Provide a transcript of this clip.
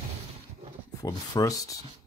For the first